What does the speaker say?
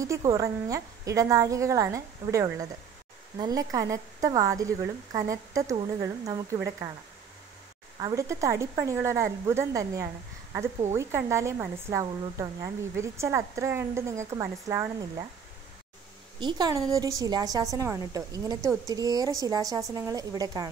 വീതി കുറഞ്ഞ ഇടനാഴികകളാണ് ഇവിടെ ഉള്ളത്. നല്ല കനത്ത വാതിലുകളും കനത്ത തൂണുകളും നമുക്കിവിടെ കാണാം. അവിടുത്തെ തടിപ്പണികളൊരു അത്ഭുതം തന്നെയാണ്. അത് പോയി കണ്ടാലേ മനസ്സിലാവുള്ളൂ കേട്ടോ. ഞാൻ വിവരിച്ചാൽ അത്ര കണ്ട് നിങ്ങൾക്ക് മനസ്സിലാവണമെന്നില്ല. ഈ കാണുന്നത് ഒരു ശിലാശാസനമാണ് കേട്ടോ. ഇങ്ങനത്തെ ഒത്തിരിയേറെ ശിലാശാസനങ്ങൾ ഇവിടെ കാണാം.